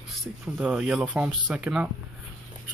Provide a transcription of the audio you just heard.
Stick from the yellow foam sticking out.